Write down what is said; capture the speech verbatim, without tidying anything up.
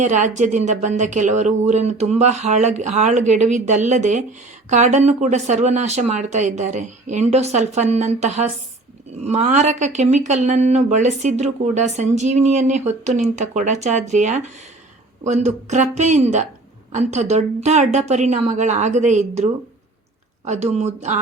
ರಾಜ್ಯದಿಂದ ಬಂದ ಕೆಲವರು ಊರನ್ನು ತುಂಬ ಹಾಳ ಹಾಳುಗೆಡವಿದ್ದಲ್ಲದೆ ಕಾಡನ್ನು ಕೂಡ ಸರ್ವನಾಶ ಮಾಡ್ತಾ ಇದ್ದಾರೆ. ಎಂಡೋಸಲ್ಫಾನ್ನಂತಹ ಮಾರಕ ಕೆಮಿಕಲನ್ನು ಬಳಸಿದರೂ ಕೂಡ ಸಂಜೀವಿನಿಯನ್ನೇ ಹೊತ್ತು ನಿಂತ ಕೊಡಚಾದ್ರಿಯ ಒಂದು ಕೃಪೆಯಿಂದ ಅಂಥ ದೊಡ್ಡ ಅಡ್ಡ ಪರಿಣಾಮಗಳಾಗದೇ ಇದ್ದರೂ ಅದು ಮು.